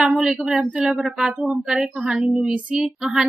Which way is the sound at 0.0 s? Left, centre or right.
Centre.